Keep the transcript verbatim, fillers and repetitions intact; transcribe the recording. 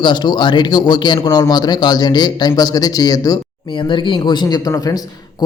Cost. ఆ రేట్కి okay అనుకున్న వాళ్ళు మాత్రమే కాల్ చేయండి, టైం పాస్కి అయితే చేయొద్దు. మీ అందరికీ ఇంకో విషయం చెప్తున్నా ఫ్రెండ్స్.